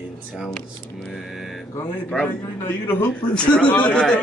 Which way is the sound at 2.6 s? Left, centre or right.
Left.